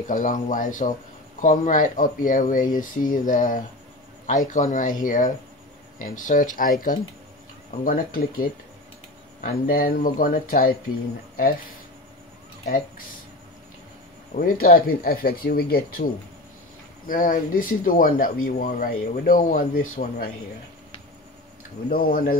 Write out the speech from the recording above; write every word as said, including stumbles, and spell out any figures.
A long while, so come right up here where you see the icon right here and search icon. I'm gonna click it, and then we're gonna type in F X. When you type in F X, you will get two. Uh, this is the one that we want right here. We don't want this one right here. We don't want the